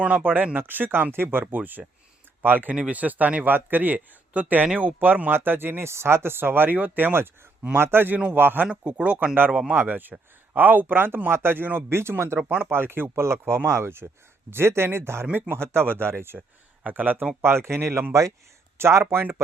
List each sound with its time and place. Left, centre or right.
0.2 s speech: right
2.7 s speech: right
8.6 s speech: right
9.7 s speech: right
11.9 s speech: right
15.3 s speech: right
16.9 s speech: right
17.4 s speech: right
18.1 s speech: right
18.8 s speech: right
19.1 s speech: right